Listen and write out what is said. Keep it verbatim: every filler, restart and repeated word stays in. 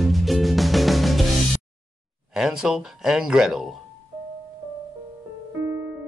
Hansel and Gretel.